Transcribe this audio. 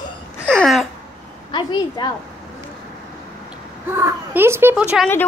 I breathed out. These people trying to do